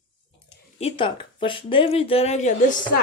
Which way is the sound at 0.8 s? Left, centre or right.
Centre.